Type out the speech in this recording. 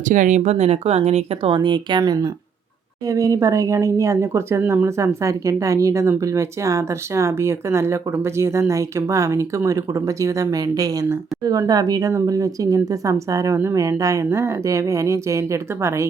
കുറച്ച് കഴിയുമ്പോൾ നിനക്കും അങ്ങനെയൊക്കെ തോന്നിയേക്കാമെന്ന്. ദേവയാനി പറയുകയാണ്, ഇനി അതിനെക്കുറിച്ചൊന്നും നമ്മൾ സംസാരിക്കേണ്ട. അനിയുടെ മുമ്പിൽ വെച്ച് ആദർശ അബിയൊക്കെ നല്ല കുടുംബജീവിതം നയിക്കുമ്പോൾ അവനിക്കും ഒരു കുടുംബജീവിതം വേണ്ടേ എന്ന്. അതുകൊണ്ട് അബിയുടെ മുമ്പിൽ വെച്ച് ഇങ്ങനത്തെ സംസാരമൊന്നും വേണ്ട എന്ന് ദേവയാനി ജയന്റെ അടുത്ത് പറയുക.